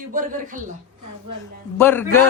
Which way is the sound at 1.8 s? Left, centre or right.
Centre.